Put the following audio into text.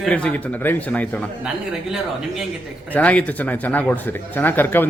Experience ಹೇಗಿತ್ತು? Driving ಚೆನ್ನಾಗಿತ್ತು ಅಣ್ಣ. ನನ್ಗೆ ರೆಗ್ಯುಲರ್. ನಿಮ್ಗೆ ಹೆಂಗಿತ್ತು ಎಕ್ಸ್ಪೀರಿಯನ್ಸ್? ಚೆನ್ನಾಗಿತ್ತು, ಚೆನ್ನಾಗಿ ಚೆನ್ನಾಗಿ ಓಡಿಸಿರಿ, ಚೆನ್ನಾಗಿ ಕರ್ಕೊ.